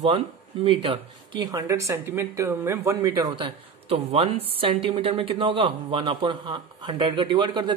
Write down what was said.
1 metre, कि 100 centimetre में 1 metre होता है, तो 1 सेंटीमीटर में कितना होगा, 1/100 का डिवाइड कर देते।